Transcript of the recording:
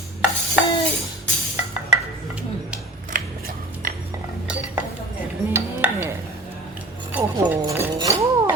นี่ โอ้โห